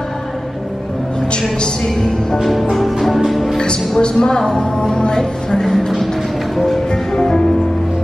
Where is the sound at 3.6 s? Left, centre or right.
Left.